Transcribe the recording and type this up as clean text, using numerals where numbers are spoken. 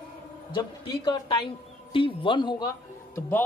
जब टी का time T1 होगा तो बॉल।